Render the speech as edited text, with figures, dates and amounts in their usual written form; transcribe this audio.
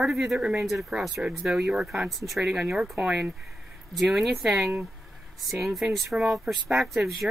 Part of you that remains at a crossroads, though you are concentrating on your coin, doing your thing, seeing things from all perspectives, you're